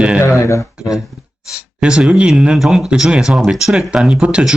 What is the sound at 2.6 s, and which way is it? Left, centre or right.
Speech, centre.